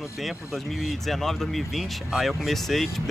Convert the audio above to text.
Tempo, 2019, 2020, aí eu comecei, tipo,